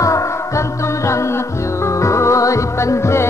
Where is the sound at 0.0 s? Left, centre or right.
Left.